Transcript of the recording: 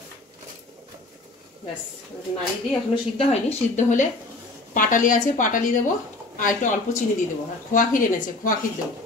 ব্যাস নাড়িয়ে দিয়ে, এখনো সিদ্ধ হয়নি, সিদ্ধ হলে পাটালি আছে, পাটালি দেবো, আর একটু অল্প চিনি দিয়ে দেবো। আর খোয়া ক্ষীর এনেছে, খোয়া ক্ষীর দেবো।